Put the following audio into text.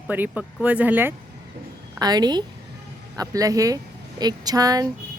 परिपक्व झाल्या आहेत आणि आपलं हे एक छान.